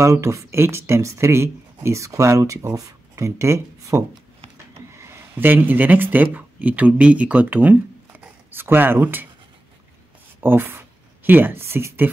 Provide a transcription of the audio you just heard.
Root of 8 times 3 is square root of 24. Then in the next step, it will be equal to square root of here 64.